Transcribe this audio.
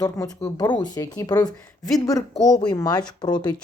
Дортмундської Борусії, який провів відбірковий матч проти.